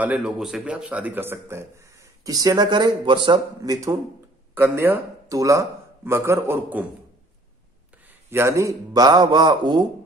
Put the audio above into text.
वाले लोगों से भी आप शादी कर सकते हैं। किससे ना करें? वृषभ, मिथुन, कन्या, तुला, मकर और कुंभ, यानी बा वा उ।